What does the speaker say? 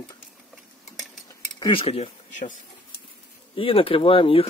Крышка где? Сейчас. И накрываем их.